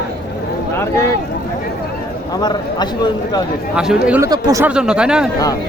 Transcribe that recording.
Target আমার 80 পর্যন্ত target. 80। এগুলো তো পোষার জন্য, তাই না? হ্যাঁ।